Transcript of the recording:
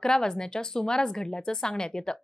11 वाजण्याच्या सुमारास घडल्याचं सांगण्यात येतं.